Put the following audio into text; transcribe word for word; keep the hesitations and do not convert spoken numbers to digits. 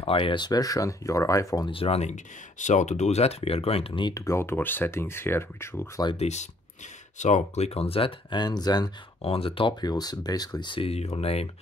iOS version your iPhone is running. So to do that, we are going to need to go to our settings here, which looks like this. So click on that, and then on the top you'll basically see your name.